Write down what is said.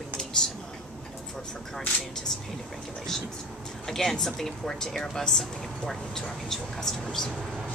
We meet for current and anticipated regulations. Again, something important to Airbus, something important to our mutual customers.